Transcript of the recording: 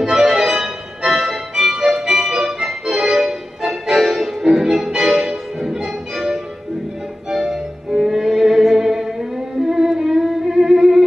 (no speech)